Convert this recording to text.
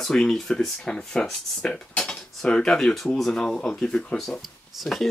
That's all you need for this kind of first step. So gather your tools and I'll give you a close-up. So